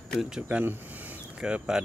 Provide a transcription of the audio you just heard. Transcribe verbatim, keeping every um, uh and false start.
Tunjukkan kepada.